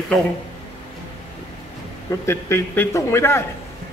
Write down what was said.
ตรง ก็ติดตรงไม่ได้